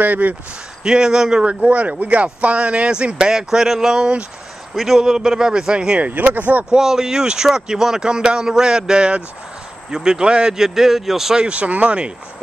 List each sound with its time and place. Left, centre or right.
0.0 s speech: right
0.8 s speech: centre; by 6.6 s right
6.7 s speech: centre
11.4 s speech: right